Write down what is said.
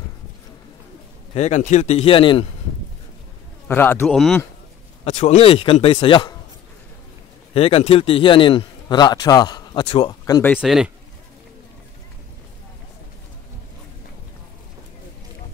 He kan thil tih hianin rah duhawm a chhuah ngei kan beisei a. He kan thil tih hianin rah tha a chhuah kan beisei a ni.